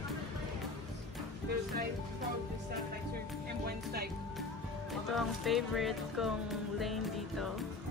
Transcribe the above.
Thursday, probably Saturday too, and Wednesday. Ito ang favorite kong lane dito.